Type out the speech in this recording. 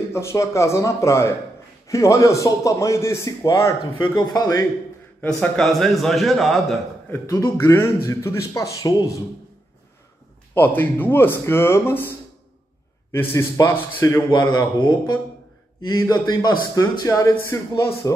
A sua casa na praia. E olha só o tamanho desse quarto, foi o que eu falei. Essa casa é exagerada, é tudo grande, tudo espaçoso. Ó, tem duas camas, esse espaço que seria um guarda-roupa, e ainda tem bastante área de circulação.